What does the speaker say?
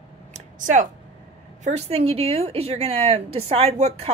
So, first thing you do is you're going to decide what